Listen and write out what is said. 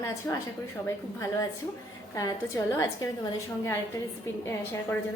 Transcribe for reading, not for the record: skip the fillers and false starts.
আছো? আশা করি সবাই খুব ভালো আছো। তো চলো আজকে আমি তোমাদের সঙ্গে আরেকটা রেসিপি শেয়ার করার জন্য।